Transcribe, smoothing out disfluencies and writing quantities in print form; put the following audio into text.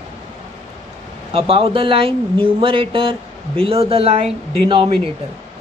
Above the line numerator, below the line denominator.